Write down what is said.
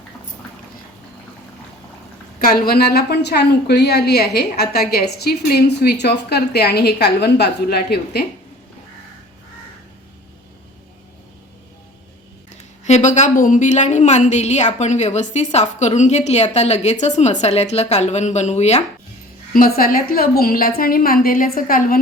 कालवणाला पण छान उकळी आली आहे. आता गॅसची flame switch off करते आणि हे कालवण बाजूला ठेवते. हे बघा, बोंबील आणि मांदेली आपण व्यवस्थित साफ करून घेतली. आता लगेचच मसाल्यातलं कालवण बनवूया. मसाल्यातलं बोंबलाचं आणि मांदेल्याचं कालवण.